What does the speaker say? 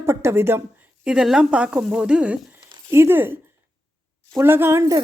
பட்ட விதம் இதெல்லாம் பார்க்கும்போது இது உலகாண்ட.